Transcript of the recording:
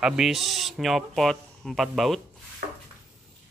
Habis nyopot 4 baut.